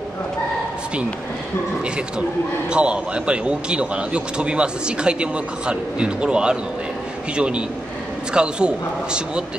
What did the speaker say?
スピンエフェクトのパワーはやっぱり大きいのかな。よく飛びますし、回転もよくかかるっていうところはあるので、非常に使う層を絞って。